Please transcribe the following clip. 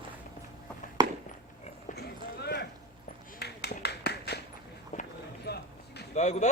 Good eye, good.